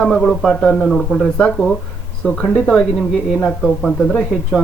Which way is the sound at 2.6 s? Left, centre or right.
Centre.